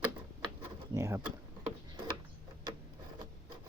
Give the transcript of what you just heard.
เนี่ยครับ